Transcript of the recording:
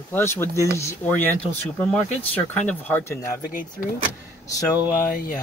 Plus, with these Oriental supermarkets, they're kind of hard to navigate through. So, yeah.